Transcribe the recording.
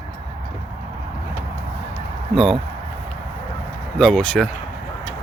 No, dało się.